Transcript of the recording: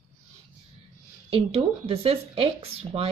Into, this is xy